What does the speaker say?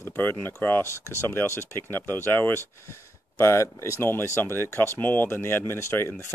The burden across because somebody else is picking up those hours, but it's normally somebody that costs more than the administrator in the